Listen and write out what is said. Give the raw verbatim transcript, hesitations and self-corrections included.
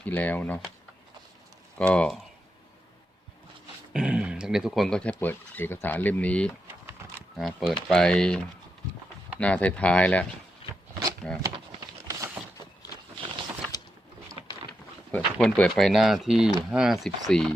ที่แล้วเนาะ ก็ นักเรียนทุกคนก็ใช้เปิดเอกสารเล่มนี้ นะเปิดไป หน้าท้ายๆแล้ว นะ เปิดทุกคนเปิดไปหน้าที่ห้าสิบสี่